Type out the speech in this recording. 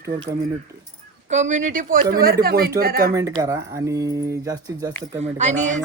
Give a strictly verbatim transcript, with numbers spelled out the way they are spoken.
Community community post community पोस्टवर comment करा आणि जास्तीत जास्त कमेंट करा. आणि.